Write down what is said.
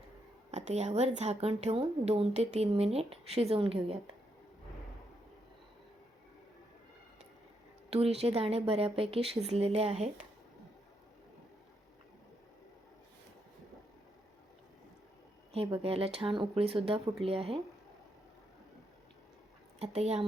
आता यावर झाकण ठेवून 2 ते 3 मिनिट शिजवून घेऊयात. तुरीचे दाणे बऱ्यापैकी शिजलेले आहेत. हे बघा, याला छान उकळीसुद्धा फुटली आहे. आता या